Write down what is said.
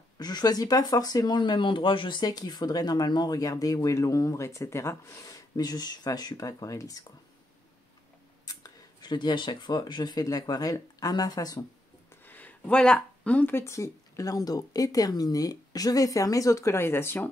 Je choisis pas forcément le même endroit. Je sais qu'il faudrait normalement regarder où est l'ombre, etc. Mais je suis pas aquarelliste, quoi. Je le dis à chaque fois, je fais de l'aquarelle à ma façon. Voilà, mon petit landau est terminé. Je vais faire mes autres colorisations.